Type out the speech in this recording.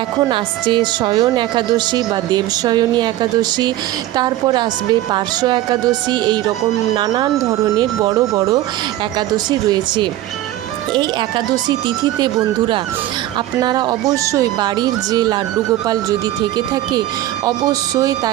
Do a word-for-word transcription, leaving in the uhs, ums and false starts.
এখন আসছে শয়ন একাদশী বা দেবশয়নী একাদশী, তারপর আসবে পার্শ্ব একাদশী। এই রকম নানান ধরনের বড় বড় একাদশী রয়েছে। এই একাদশী তিথিতে বন্ধুরা, আপনারা অবশ্যই বাড়ির যে লাড্ডু গোপাল যদি থেকে থাকে, অবশ্যই তা।